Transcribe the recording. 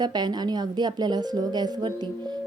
Pan आणि अगदी आपल्याला स्लो गॅसवरती.